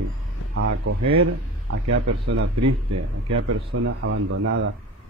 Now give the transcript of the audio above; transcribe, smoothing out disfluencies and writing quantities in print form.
A acoger a aquella persona triste, a aquella persona abandonada.